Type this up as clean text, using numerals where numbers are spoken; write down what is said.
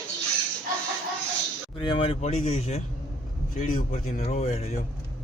છોકરી અમારી પડી ગઈ છે સીડી ઉપરથી ને રોવે છે જો.